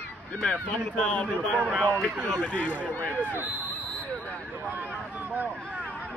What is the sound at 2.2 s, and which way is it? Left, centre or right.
Speech, centre.